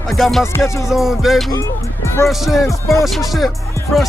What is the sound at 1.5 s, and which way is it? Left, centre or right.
Music, left.